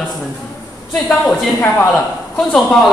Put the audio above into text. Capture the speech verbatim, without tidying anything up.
四分之一。所以当我今天开花了，昆虫把我。